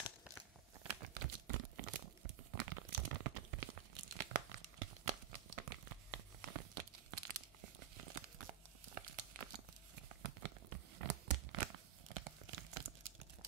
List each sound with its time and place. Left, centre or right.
0.8 s tearing: right